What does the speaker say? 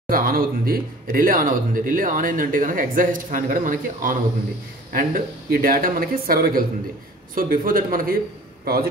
On అవుతుంది, relay on అవుతుంది. Relay on అయిందంటే కనుక ఎగ్జాస్ట్ ఫ్యాన్ కూడా మనకి ఆన్ అవుతుంది. అండ్ ఈ డేటా మనకి సర్వర్కి వెళ్తుంది. So before that మనకి ప్రాజెక్ట్.